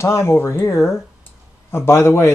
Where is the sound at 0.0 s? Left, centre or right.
Left.